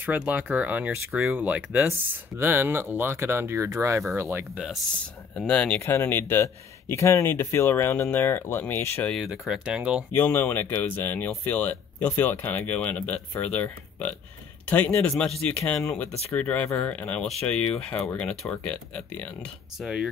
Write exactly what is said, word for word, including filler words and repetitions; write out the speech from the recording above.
Thread locker on your screw like this, then lock it onto your driver like this. And then you kinda need to you kinda need to feel around in there. Let me show you the correct angle. You'll know when it goes in. You'll feel it. You'll feel it kinda go in a bit further, but tighten it as much as you can with the screwdriver, and I will show you how we're gonna torque it at the end. So you're